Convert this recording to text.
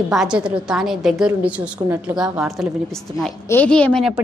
బాధ్యతలు తానే దగ్గరుండి చూసుకున్నట్లుగా వార్తలు వినిపిస్తున్నాయి. ఏది ఏమైనప్పటికీ.